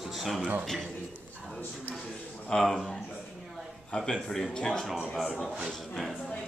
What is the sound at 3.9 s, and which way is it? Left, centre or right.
Speech, centre.